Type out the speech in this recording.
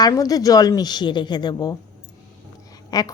তার মধ্যে জল মিশিয়ে রেখে দেবো। এখন।